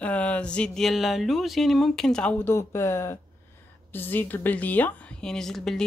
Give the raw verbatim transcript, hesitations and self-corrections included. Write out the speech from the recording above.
آه، الزيت ديال اللوز، يعني ممكن تعوضوه بالزيت البلدية، يعني زيت البلدية.